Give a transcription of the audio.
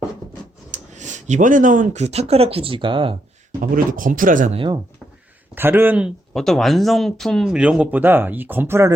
이번에 나온 그 타카라쿠지가 아무래도 건프라잖아요. 다른 어떤 완성품 이런 것보다 이 건프라를